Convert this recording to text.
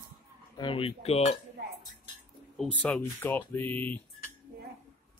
And we've got the.